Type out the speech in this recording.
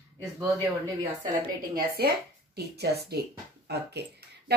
His birthday only we are celebrating as a Teachers' Day. Okay.